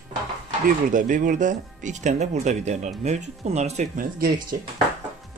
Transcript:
Bir burada, bir burada, iki tane de burada vidalar mevcut. Bunları sökmeniz gerekecek.